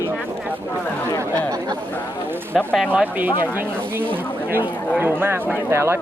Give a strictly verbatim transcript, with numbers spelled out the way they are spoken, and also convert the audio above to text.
เออ แล้วแปลงร้อยปีเนี่ยยิ่งยิ่งยิ่งอยู่มากแต่ร้อย